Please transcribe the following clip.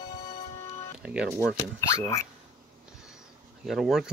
I got it working, so I got it working.